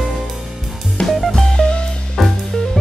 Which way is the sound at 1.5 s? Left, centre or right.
Left.